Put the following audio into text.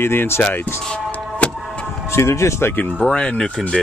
You the insides. See, they're just like in brand new condition.